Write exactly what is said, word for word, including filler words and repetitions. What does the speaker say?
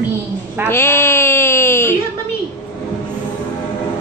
Yay! Ayan, mami.